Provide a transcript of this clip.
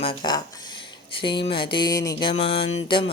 நமக. ஸ்ரீமதே நிகமாந்த.